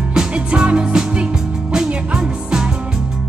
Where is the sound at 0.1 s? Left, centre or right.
Centre.